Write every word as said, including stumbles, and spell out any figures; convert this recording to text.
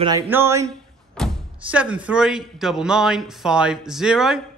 Eight nine seven three double nine five zero.